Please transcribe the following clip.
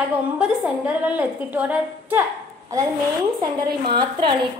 9 സെന്ററുകളിൽ എത്തിയിട്ട് ഒരൊറ്റ, അതായത് മെയിൻ സെന്ററിൽ മാത്രമാണ് ഈ